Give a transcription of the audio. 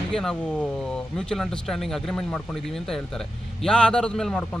ನಾವು mutual understanding agreement ಮಾಡ್ಕೊಂಡಿದ್ದೀವಿ ಅಂತ ಹೇಳ್ತಾರೆ. ಯಾವ ಆಧಾರದ ಮೇಲೆ ಮಾಡ್ಕೊಂಡು?